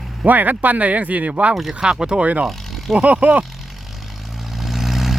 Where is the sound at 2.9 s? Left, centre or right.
Right.